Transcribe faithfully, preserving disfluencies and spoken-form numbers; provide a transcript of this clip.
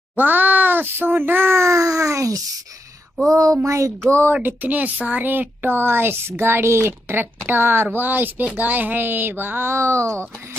वाह, so nice. Oh my God, इतने सारे टॉयज, गाड़ी, ट्रैक्टर, वाह, इस पे गाय है, वाह।